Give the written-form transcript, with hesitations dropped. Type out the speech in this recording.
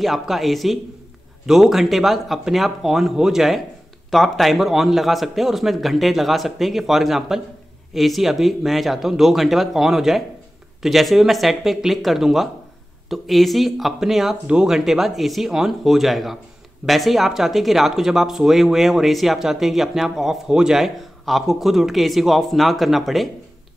आपका एसी 2 घंटे बाद अपने आप ऑन हो जाए तो आप टाइमर ऑन लगा सकते हैं और उसमें घंटे लगा सकते हैं कि for example AC अभी मैं चाहता हूँ 2 घंटे बाद ऑन हो जाए, तो जैसे भी मैं सेट पे क्लिक कर दूंगा तो एसी अपने आप 2 घंटे बाद एसी ऑन हो जाएगा। वैसे ही आप चाहते हैं कि रात को जब आप सोए हुए हैं और एसी आप चाहते हैं कि अपने आप ऑफ हो जाए, आपको खुद उठ के एसी को ऑफ ना करना पड़े।